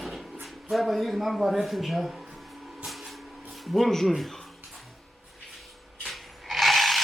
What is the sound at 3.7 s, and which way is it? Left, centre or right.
Speech, centre.